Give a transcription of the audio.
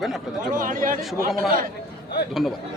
আপনাদের জন্য অনেক অনেক শুভকামনা, ধন্যবাদ।